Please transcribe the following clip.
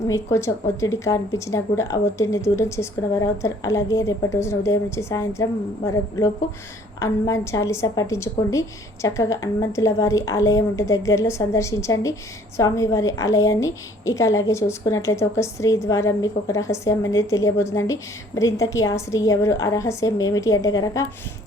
మీకు కొంచెం ఒత్తిడి కనిపించినా కూడా ఆ ఒత్తిడిని దూరం చేసుకున్న వారు అవుతారు. అలాగే రేపటి రోజున ఉదయం నుంచి సాయంత్రం వరకు లోపు హనుమాన్ చాలీసా పఠించుకోండి. చక్కగా హనుమంతుల వారి ఆలయం ఉంటే దగ్గరలో సందర్శించండి స్వామివారి ఆలయాన్ని. ఇక అలాగే చూసుకున్నట్లయితే ఒక స్త్రీ ద్వారా మీకు ఒక రహస్యం అనేది తెలియబోతుందండి. మరి ఇంతకీ ఆ స్త్రీ ఎవరు, ఆ రహస్యం ఏమిటి అంటే కనుక,